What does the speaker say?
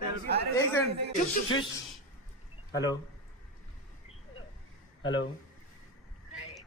एक second. Hello hello.